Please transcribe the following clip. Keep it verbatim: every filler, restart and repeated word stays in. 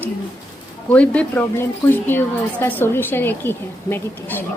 कोई भी प्रॉब्लम, कुछ भी हो, उसका सॉल्यूशन एक ही है, मेडिटेशन।